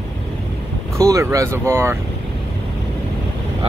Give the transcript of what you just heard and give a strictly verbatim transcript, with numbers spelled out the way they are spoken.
Coolant reservoir.